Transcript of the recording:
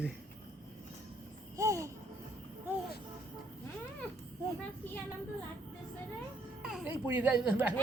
কি আনন্দ লাগতেছে রে। এই পড়ে যায়।